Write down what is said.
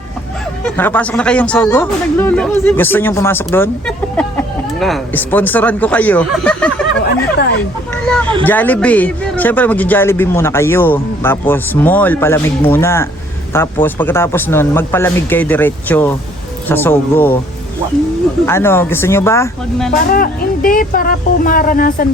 Nakapasok na kayong Sogo? Nagluloko si Gusto niyo pumasok doon? Na. Sponsoran ko kayo. O ano tay? Jollibee. Siyempre magjo-Jollibee muna kayo. Tapos mall, palamig muna. Tapos pagkatapos nun, magpalamig kayo diretso sa Sogo. Ano, gusto niyo ba? Wag na lang. Para, hindi, para po maranasan.